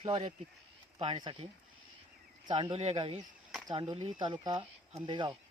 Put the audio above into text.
Flower या पीक पाहण्यासाठी चांडोली या गावी, चांडोली तालुका आंबेगाव.